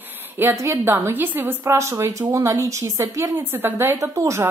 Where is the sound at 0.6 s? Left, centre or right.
Right.